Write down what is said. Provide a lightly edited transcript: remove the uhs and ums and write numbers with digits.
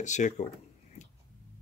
Circle.